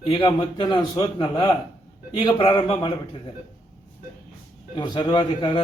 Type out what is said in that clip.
ಈಗ ಮತ್ತೆ ನಾನು ಸೋತ್ನಲ್ಲ, ಈಗ ಪ್ರಾರಂಭ ಮಾಡಿಬಿಟ್ಟಿದ್ದಾರೆ ಇವರು ಸರ್ವಾಧಿಕಾರ.